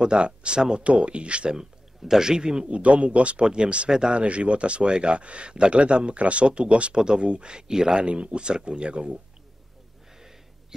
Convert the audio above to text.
Gospoda, samo to ištem, da živim u domu Gospodnjem sve dane života svojega, da gledam krasotu Gospodovu i ranim u crkvu njegovu.